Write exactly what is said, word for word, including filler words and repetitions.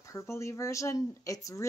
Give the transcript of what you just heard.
Purpley version. It's really